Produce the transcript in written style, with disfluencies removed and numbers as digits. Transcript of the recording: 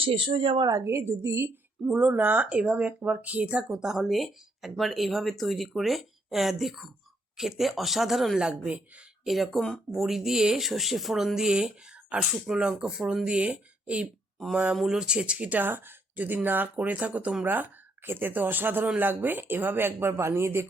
শেষ হয়ে যাওয়ার আগে যদি মূলো না এভাবে একবার খেয়ে থাকো, তাহলে একবার এভাবে তৈরি করে দেখো, খেতে অসাধারণ লাগবে। এরকম বড়ি দিয়ে, সর্ষে ফোড়ন দিয়ে আর শুকনো লঙ্কা ফোড়ন দিয়ে এই মূলোর ছেঁচকিটা যদি না করে থাকো তোমরা, খেতে তো অসাধারণ লাগবে। এভাবে একবার বানিয়ে দেখো।